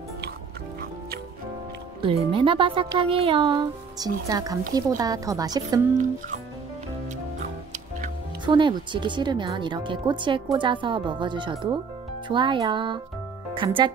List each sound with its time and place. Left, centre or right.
2.0 s speech: centre
8.5 s speech: centre